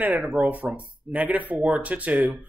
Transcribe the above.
Integral from negative 4 to 2.